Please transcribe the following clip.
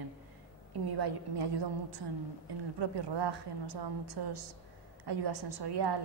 Y me ayudó mucho en el propio rodaje, nos daba muchas ayudas sensoriales.